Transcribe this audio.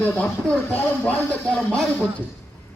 அப்படி ஒரு காலம் வாழ்ந்த காலம் மாறி போச்சு.